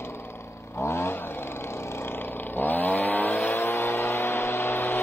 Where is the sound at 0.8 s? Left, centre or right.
Left.